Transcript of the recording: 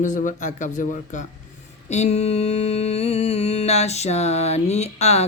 জবর আকাব জবর কা, ইন্না শানিআকা।